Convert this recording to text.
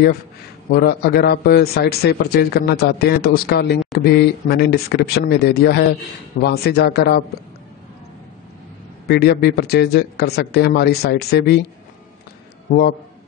और अगर आप साइट से परचेज करना चाहते हैं तो उसका लिंक भी मैंने डिस्क्रिप्शन में दे दिया है, वहाँ से जाकर आप PDF भी परचेज कर सकते हैं हमारी साइट से भी। वो आप।